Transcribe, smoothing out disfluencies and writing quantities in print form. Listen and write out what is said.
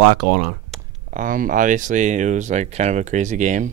A lot going on. Obviously, it was like kind of a crazy game.